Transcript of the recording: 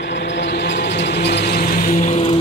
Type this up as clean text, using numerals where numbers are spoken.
(no speech)